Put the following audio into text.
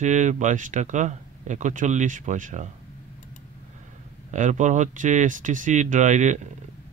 22 টাকা 41 পয়সা। এরপর হচ্ছে এসটিসি ড্রাই।